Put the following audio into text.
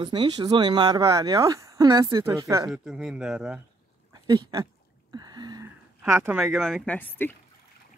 Is. Zoli már várja Nessit, hogy Fölkészültünk mindenre. Igen. Hát, ha megjelenik Nessie.